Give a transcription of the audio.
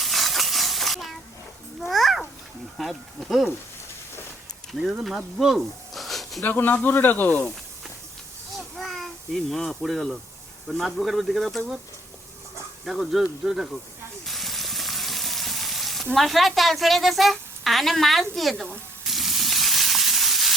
নাতবো নাকি দাদা, নাতবো। ডাকো, নাতবো রে ডাকো। এই মা পড়ে গেল। ওই নাতবো কাটবে, দিকে দাও তো একবার, ডাকো, জোরে জোরে ডাকো। মশলায় তেল ছেড়ে দিয়েছে, আনে মাছ দিয়ে দেবো।